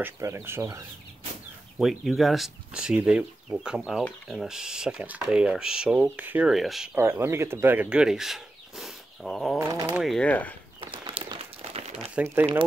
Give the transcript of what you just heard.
Fresh bedding. So wait, you guys see, they will come out in a second. They are so curious. All right, let me get the bag of goodies. Oh yeah. I think they know.